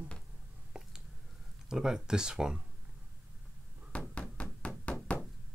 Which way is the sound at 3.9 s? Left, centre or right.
Centre.